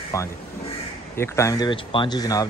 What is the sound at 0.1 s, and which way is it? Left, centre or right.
A man's voice, centre.